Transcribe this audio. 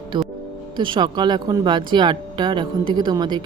তো সকাল এখন বাজে 8টা, আর এখন থেকে তোমাদের।